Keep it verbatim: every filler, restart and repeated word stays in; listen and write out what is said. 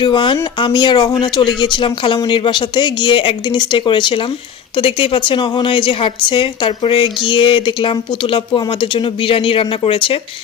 Everyone, আমি আর অহনা চলে গিয়েছিলাম খালামণির বাসাতে, গিয়ে একদিন স্টে করেছিলাম। তো দেখতেই পাচ্ছেন অহনা এই যে হাঁটছে। তারপরে গিয়ে দেখলাম পুতুল আপু আমাদের জন্য বিরিয়ানি রান্না করেছে।